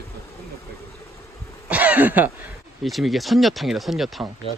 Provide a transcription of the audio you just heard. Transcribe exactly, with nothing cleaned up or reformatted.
이 지금 이게 선녀탕이다, 선녀탕.